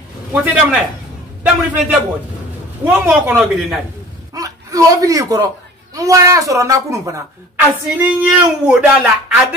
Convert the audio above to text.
Wo te damuna ya. Damuni fen tɛ bɔ di. Wo mɔ kɔnɔ gere na di. Wo fili kɔrɔ. N wara sɔrɔ na kunun fana. A sini ɲɛ wo da la a.